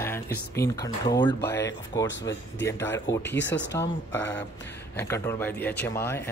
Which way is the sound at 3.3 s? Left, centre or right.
Left.